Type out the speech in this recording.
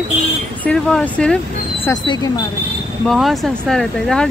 सिर्फ और सिर्फ सस्ते के मारे, बहुत सस्ता रहता है। हर।